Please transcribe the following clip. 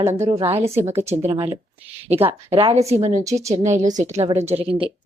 వాళ్ళందరూ రాయలసీమకు చెందిన వాళ్ళు. ఇక రాయలసీమ నుంచి చెన్నైలో సెటిల్ అవ్వడం జరిగింది.